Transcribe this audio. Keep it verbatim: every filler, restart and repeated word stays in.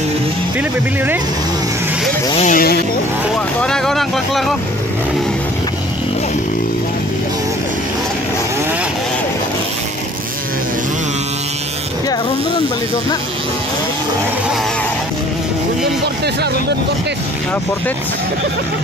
Philip Ebilio ni? Tuwa, tuwa na, kau nang klang-klang oh. Ya, rundun balidor na. Rundun Cortez lah, Rundun Cortez. Ah, Cortez.